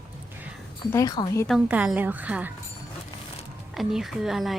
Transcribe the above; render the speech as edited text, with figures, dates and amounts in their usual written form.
ได้ของที่ต้องการแล้วค่ะ อันนี้คืออะไร